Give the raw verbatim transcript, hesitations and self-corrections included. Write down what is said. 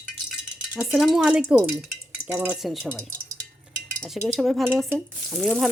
আসসালামু আলাইকুম, কেমন আছেন সবাই? আশা করি সবাই ভালো আছেন, আমিও ভালো।